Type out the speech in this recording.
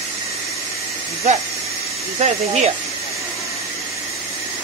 This is here.